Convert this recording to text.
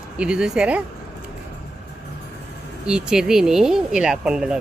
ఇది చూసారా, ఈ చెర్రీని ఇలా కుండలో.